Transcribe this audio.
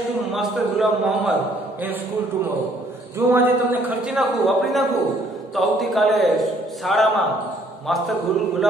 To Master Ghulam Mohammad in school tomorrow. જો હું આજે તમને ખર્ચી નાખું, વાપરી નાખું, તો આવતીકાલે શાળામાં માસ્તર ગુલામ.